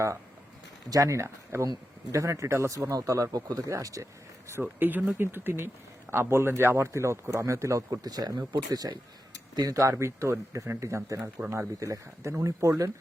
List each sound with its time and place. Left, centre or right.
0.9 s speech: right
4.6 s a man's voice: right
7.9 s speech: right
9.7 s speech: right
11.4 s a man's voice: right
11.8 s speech: right